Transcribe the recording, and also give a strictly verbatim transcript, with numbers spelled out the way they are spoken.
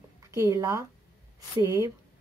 केला, सेब।